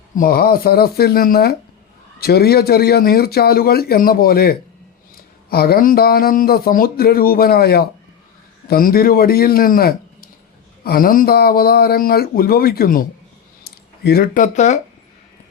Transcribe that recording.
മഹാസരസ്സിൽ നിന്ന് ചെറിയ ചെറിയ നീർച്ചാലുകൾ എന്ന പോലെ അഖണ്ഡാനന്ദ സമുദ്രരൂപനായ തന്തിരുവടിയിൽ നിന്ന് അനന്താവതാരങ്ങൾ ഉത്ഭവിക്കുന്നു. ഇരുട്ടത്ത്.